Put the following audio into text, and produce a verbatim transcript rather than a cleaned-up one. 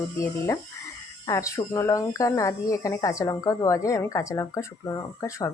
দিয়ে দিলাম। আর শুকনো লঙ্কা না দিয়ে এখানে কাঁচা লঙ্কাও দেওয়া যায়। আমি কাঁচা লঙ্কা, শুকনো লঙ্কা সব।